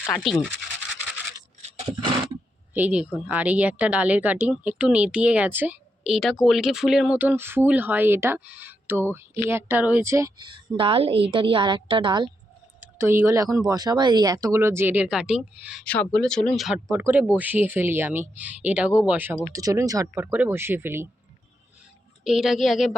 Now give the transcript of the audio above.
Cutting. এই দেখুন, আর এই একটা ডালের কাটিং একটু নেতিয়ে গেছে। এইটা কলকে ফুলের মতন ফুল হয় এটা। তো এই একটা রয়েছে ডাল, এইটারই আর একটা ডাল। তো এইগুলো এখন বসাবো। এই এতগুলো জেডের কাটিং সবগুলো চলুন ঝটপট করে বসিয়ে ফেলি। আমি এটাকেও বসাবো, তো চলুন ঝটপট করে বসিয়ে ফেলি। এইটাকে আগে।